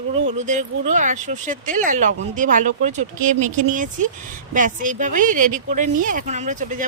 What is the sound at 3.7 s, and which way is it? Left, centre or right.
Speech, right.